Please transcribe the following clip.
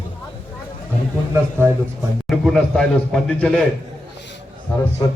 అనుకున్న స్థాయిలో స్పందించలే. సరస్వతి.